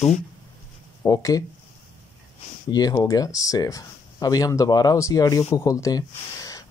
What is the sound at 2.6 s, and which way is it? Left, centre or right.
Speech, left.